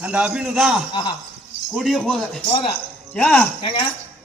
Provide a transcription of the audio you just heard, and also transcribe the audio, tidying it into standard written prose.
அந்த அபினு தான் கொடிய போத. போத. ஏன்? ஏங்க?